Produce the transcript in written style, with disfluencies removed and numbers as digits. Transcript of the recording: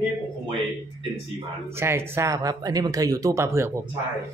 นี่ผมขโมย NC มารู้ไหม ใช่ทราบครับ อันนี้มันเคยอยู่ตู้ปลาเผือกผม ใช่